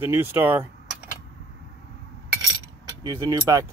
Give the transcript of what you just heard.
The new star. Use the new back.